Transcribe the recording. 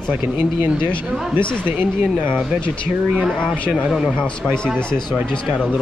It's like an Indian dish. This is the Indian vegetarian option. I don't know how spicy this is, so I just got a little.